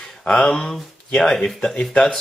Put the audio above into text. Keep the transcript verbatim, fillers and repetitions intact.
Um, yeah, if, th- if that's